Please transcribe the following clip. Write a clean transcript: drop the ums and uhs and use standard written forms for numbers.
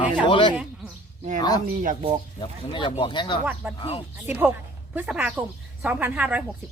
โชว์เลย แม่น้ำนี้อยากบอก อย่ามันไม่อยากบอกแห้งแล้ว งวดวันที่ 16 พฤษภาคม 2560